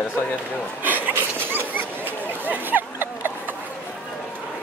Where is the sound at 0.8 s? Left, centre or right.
Right.